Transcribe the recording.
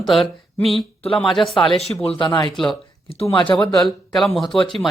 नंतर मी तुला माझ्या साल्याशी बोलताना ऐकलं की तू माझ्याबद्दल त्याला महत्त्वाची.